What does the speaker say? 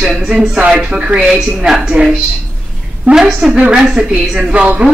Inside for creating that dish. Most of the recipes involve